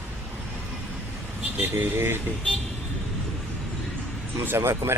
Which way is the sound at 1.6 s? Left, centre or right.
Right.